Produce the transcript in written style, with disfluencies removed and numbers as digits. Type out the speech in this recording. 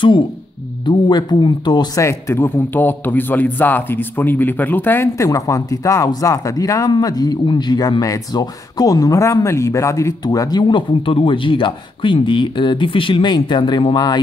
Su 2.7, 2.8 visualizzati disponibili per l'utente, una quantità usata di RAM di 1 giga e mezzo, con una RAM libera addirittura di 1.2 giga, quindi difficilmente andremo mai.